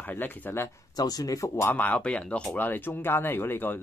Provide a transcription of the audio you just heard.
係咧，其實咧，就算你幅畫賣咗俾人都好啦，你中間咧，如果你個